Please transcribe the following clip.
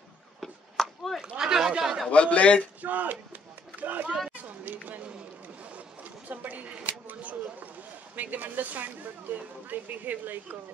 Well played. Only when somebody wants to make them understand, but they behave like.